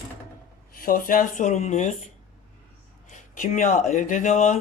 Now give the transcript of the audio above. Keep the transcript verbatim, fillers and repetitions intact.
Sosyal sorumluyuz. Kimya evde de var.